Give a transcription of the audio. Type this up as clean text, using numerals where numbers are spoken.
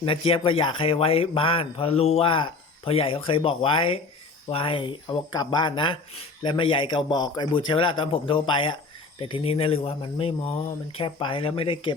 น้าเจี๊ยบก็อยากให้ไว้บ้านเพราะรู้ว่าพ่อใหญ่เขาเคยบอกไว้ว่าให้เอากลับบ้านนะ และแม่ใหญ่ก็บอกไอ้บุตรใช่ไหมล่ะตอนผมโทรไปอะแต่ทีนี้นะหรือว่ามันไม่มอมันแค่ไปแล้วไม่ได้เก็บ